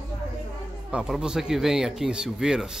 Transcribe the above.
Para você que vem aqui em Silveiras,